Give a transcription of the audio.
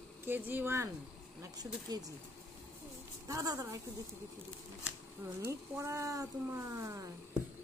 KG 1 নাকি শুধু KG? দাঁড়া দাঁড়া দাঁড়া, একটু দেখি দেখি দেখি। অনেক পড়া তোমার।